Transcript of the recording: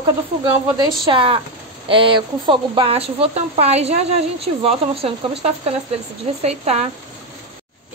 Boca do fogão, vou deixar com fogo baixo, vou tampar e já já a gente volta mostrando como está ficando essa delícia de receita.